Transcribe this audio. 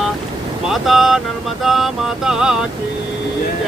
Mata Narmada Mata key.